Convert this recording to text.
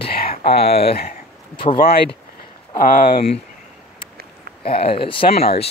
Provide seminars.